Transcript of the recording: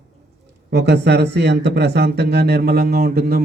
ఒక సరస్సు ఎంత ప్రశాంతంగా నిర్మలంగా ఉంటుందో.